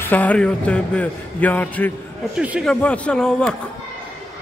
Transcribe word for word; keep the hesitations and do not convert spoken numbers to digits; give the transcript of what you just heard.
Stariji od tebe, jači, a ti si ga bacala ovako.